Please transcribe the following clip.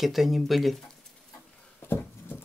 Это они были.